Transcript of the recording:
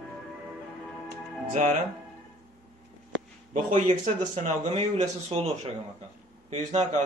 جاران بەخۆی یەکسەر دەستە ناوگەمەی و لەسەر سۆڵۆ شەگەمەکە پێویست ناکات.